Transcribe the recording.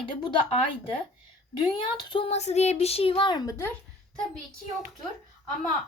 Bu da aydı. Dünya tutulması diye bir şey var mıdır? Tabii ki yoktur. Ama